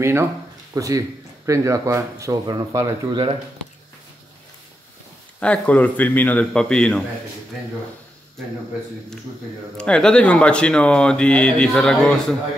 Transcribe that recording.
Così prendila qua sopra, non farla chiudere. Eccolo il filmino del papino. Aspetta, che prendo un pezzo di prosciutto e glielo do. Datevi un bacino di Ferragosto.